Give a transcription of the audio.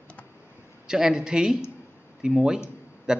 ចឹង entity ទី1។